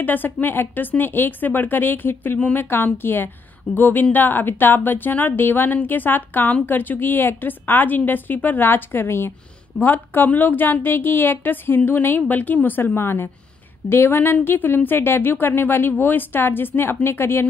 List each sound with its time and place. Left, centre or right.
0.0 s a woman's voice: left